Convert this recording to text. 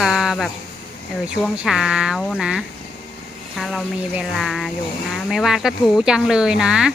แบบ ช่วงเช้านะ ถ้าเรามีเวลาอยู่นะ ไม่วาดก็ถูจังเลยนะ